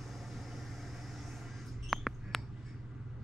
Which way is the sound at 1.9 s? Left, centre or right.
Centre.